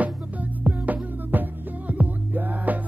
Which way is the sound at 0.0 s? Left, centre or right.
Right.